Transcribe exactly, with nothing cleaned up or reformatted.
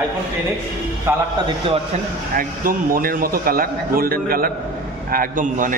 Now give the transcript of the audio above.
IPhone ten x কালারটা দেখতে পাচ্ছেন, একদম মনের মতো colour, golden colour একদম মানে।